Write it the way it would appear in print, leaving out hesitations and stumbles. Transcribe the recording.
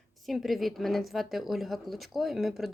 Всім привіт! Мене звати Ольга Клочко, і ми продовжуємо.